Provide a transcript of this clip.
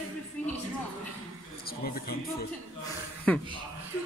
Das kommt mir bekannt vor.